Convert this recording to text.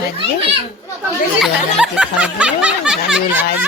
ଆজকে। জয়নালকে খাওয়াবো। গালি।